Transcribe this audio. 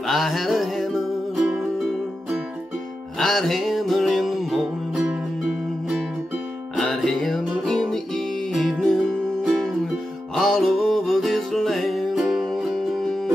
If I had a hammer, I'd hammer in the morning, I'd hammer in the evening, all over this land.